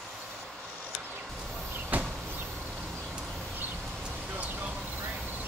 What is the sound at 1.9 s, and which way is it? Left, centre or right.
Vehicle, right.